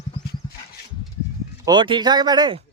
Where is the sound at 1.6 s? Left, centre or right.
Centre.